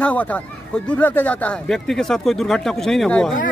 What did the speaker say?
हुआ था, कोई दूध लेते जाता है। व्यक्ति के साथ कोई दुर्घटना कुछ नहीं हुआ है?